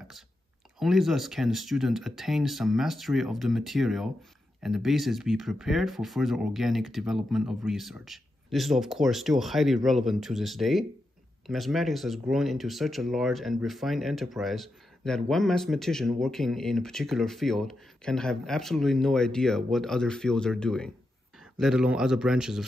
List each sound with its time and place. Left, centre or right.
0.7 s speech: centre